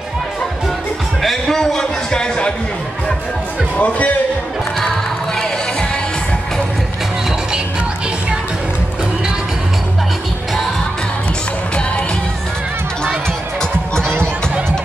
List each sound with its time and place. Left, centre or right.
1.2 s a man's voice: centre
3.7 s speech: left